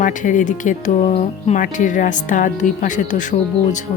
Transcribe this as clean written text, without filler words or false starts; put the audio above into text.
মাঠের এদিকে তো মাটির রাস্তা, দুই পাশে তো সবুজ।